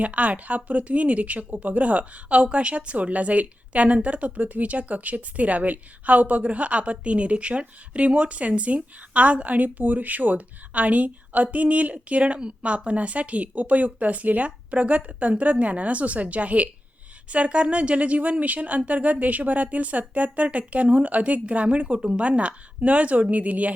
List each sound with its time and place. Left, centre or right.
0.0 s speech: right